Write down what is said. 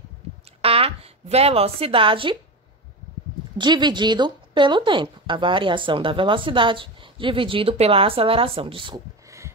A velocidade dividido pelo tempo. A variação da velocidade dividido pela aceleração, desculpa.